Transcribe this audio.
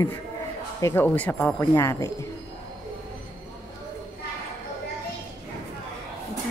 Teka, usap ako kunyari.